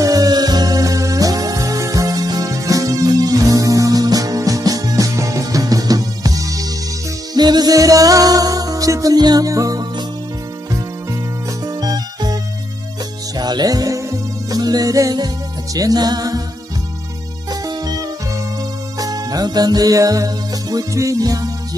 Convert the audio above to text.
နေပါစေတော့ ဖြစ်သမျှဖို့ ရှာလဲမလဲတဲ့အကျဉ်းနာ နောက်တန်တရားဝကြွေးများ။